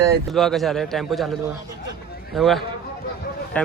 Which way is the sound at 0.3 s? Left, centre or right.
Centre.